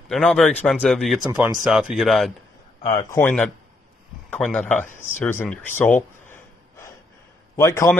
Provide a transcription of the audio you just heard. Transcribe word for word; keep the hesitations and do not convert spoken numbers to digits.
They're not very expensive. You get some fun stuff. You get a, a coin that coin that uh, stares into your soul. Like, comment.